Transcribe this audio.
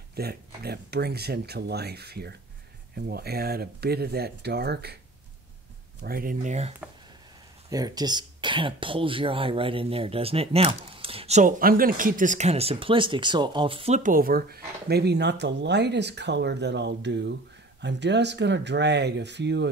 That brings him to life here. And we'll add a bit of that dark right in there. There, it just kind of pulls your eye right in there, doesn't it? Now, so I'm going to keep this kind of simplistic, so I'll flip over, maybe not the lightest color that I'll do. I'm just going to drag a few of